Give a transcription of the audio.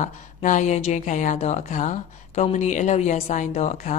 ငှားရမ်းခြင်းခံရသောအခါ၊ ကုမ္ပဏီအလုပ်ရပ်ဆိုင်းသောအခါ။